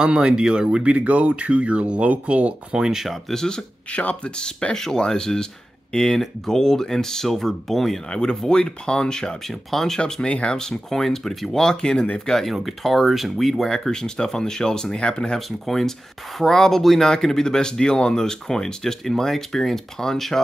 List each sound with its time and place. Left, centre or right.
0.0 s speech: right
2.7 s speech: centre
3.1 s speech: centre
3.4 s speech: centre
8.1 s speech: centre
9.5 s speech: centre
9.9 s speech: centre
10.6 s speech: centre
15.3 s speech: centre